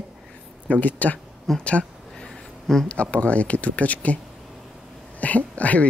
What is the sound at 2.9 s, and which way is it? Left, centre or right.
Speech, left.